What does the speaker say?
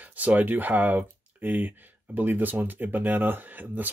So I do have I believe this one's a banana, and this